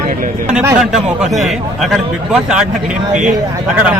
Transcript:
ఎప్పుడు అంటాం ఒకరిని అక్కడ బిగ్ బాస్ ఆడిన గేమ్ కి అక్కడ.